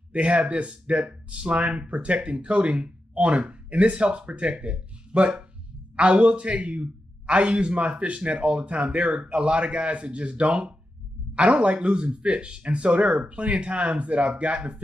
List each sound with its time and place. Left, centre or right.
0.1 s speech: right